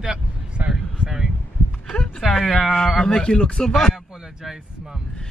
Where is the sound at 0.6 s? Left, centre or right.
Right.